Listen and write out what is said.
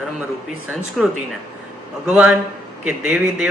ધર્મરૂપી સંસ્કૃતિને ભગવાન કે દેવી દેવ.